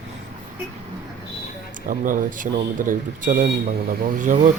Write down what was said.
আপনারা দেখছেন অমিতের ইউটিউব চ্যানেল বাংলা বংশ জগৎ।